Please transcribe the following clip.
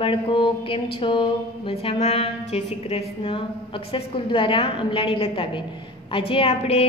બાળકો, કેમ છો? મજામાં? જય શ્રી કૃષ્ણ. અક્ષર સ્કૂલ દ્વારા અમલાણી લતાબેન. આજે આપણે